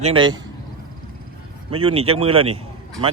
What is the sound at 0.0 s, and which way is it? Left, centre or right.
Speech, centre.